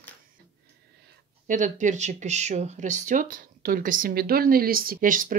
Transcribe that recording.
Этот перчик еще растет, только семядольный листик. Я сейчас